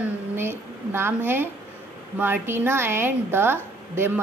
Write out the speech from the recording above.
नाम है Martina and the demon.